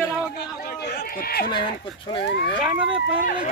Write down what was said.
कुछ नहीं, कुछ नहीं।